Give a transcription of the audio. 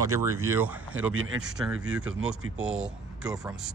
I'll give a review. It'll be an interesting review because most people go from